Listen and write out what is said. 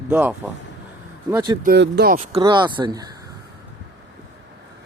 Дафа. Значить, Даф красень.